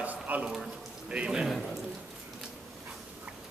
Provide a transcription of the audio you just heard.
Our Lord. Amen.